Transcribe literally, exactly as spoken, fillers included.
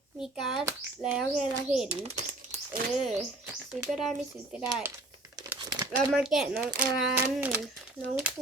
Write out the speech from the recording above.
มีการ์ดแล้วไงเราเห็น เออ ซื้อก็ได้ไม่ซื้อก็ได้ เรามาแกะน้องอารัน น้อง